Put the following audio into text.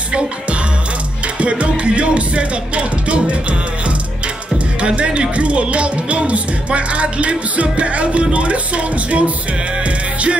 Smoke. Pinocchio said I'm not dope. And then he grew a long nose. My ad-libs are better than all the songs wrote. Yeah.